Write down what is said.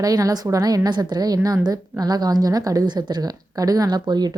கடாய் நல்லா சூடானா எண்ணெய் சேர்த்துருக்கேன். எண்ணெய் வந்து நல்லா காஞ்சோன்னே கடுகு சேர்த்துருக்கேன். கடுகு நல்லா பொரியட்டும்.